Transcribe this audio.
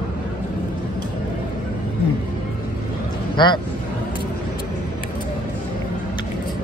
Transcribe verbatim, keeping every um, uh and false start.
Mm. That.